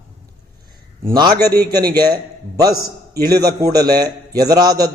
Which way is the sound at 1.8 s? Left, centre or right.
Right.